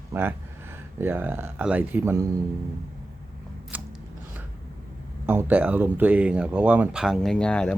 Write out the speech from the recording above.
นะ อย่าอะไรที่มัน เอาแต่อารมณ์ตัวเองอะเพราะว่ามันพังง่ายๆแล้ว